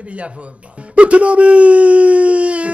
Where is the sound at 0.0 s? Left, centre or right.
Right.